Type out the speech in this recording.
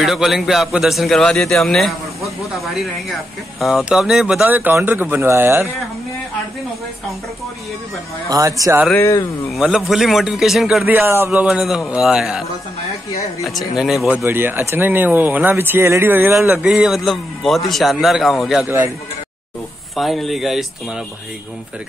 Video calling पे आपको दर्शन करवा दिए थे हमने। बहुत बहुत आभारी रहेंगे आपके। हाँ तो आपने बताओ ये काउंटर कब बनवाया यार? ये हमने 8 दिन हो गए इस काउंटर को और ये भी बनवाया। अच्छा, अरे मतलब फुली मॉडिफिकेशन कर दिया यार आप लोगों ने तो, वाह यार। थोड़ा सा नया किया है। अच्छा नहीं नहीं बहुत बढ़िया। अच्छा नहीं नहीं वो होना भी चाहिए, एलईडी वगैरह लग गई है, मतलब बहुत ही शानदार काम हो गया आपके पास। तो फाइनली गाइस तुम्हारा भाई घूम फिर।